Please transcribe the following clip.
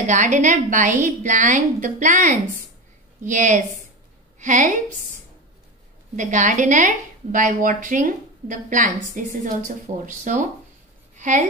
Gardener by blank the plants. Yes, helps the gardener by watering the plants. This is also 4. So, help.